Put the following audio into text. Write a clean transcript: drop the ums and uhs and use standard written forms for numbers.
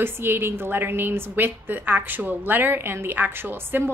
Associating the letter names with the actual letter and the actual symbol.